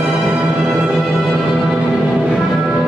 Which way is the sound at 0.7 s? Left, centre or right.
Centre.